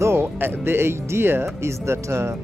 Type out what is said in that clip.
Though the idea is that